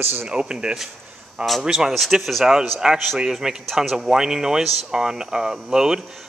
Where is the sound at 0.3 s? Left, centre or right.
Centre.